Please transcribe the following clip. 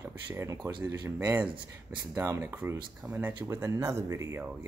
Share, and of course, it is your man's Mr. Dominic Cruz coming at you with another video.